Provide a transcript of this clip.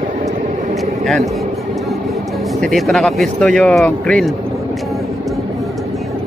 Yan. Kasi dito nakapisto yung crane.